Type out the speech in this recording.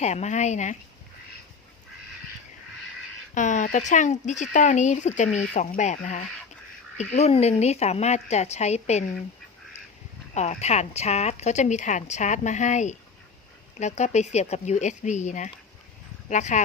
ถมมาให้นะ ตาชั่งดิจิตอลนี้รู้สึกจะมี2แบบนะคะ อีกรุ่นหนึ่งนี่สามารถจะใช้เป็น ถ่านชาร์จเขาจะมีถ่านชาร์จมาให้ แล้วก็ไปเสียบกับ USB นะ ราคา